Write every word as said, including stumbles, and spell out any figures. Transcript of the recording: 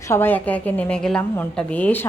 সবাই একে একে নেমে গেলাম, মনটা বেশ।